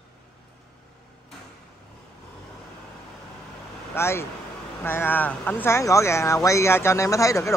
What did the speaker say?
Đây, này nè, ánh sáng rõ ràng là quay ra cho anh em mới thấy được cái độ.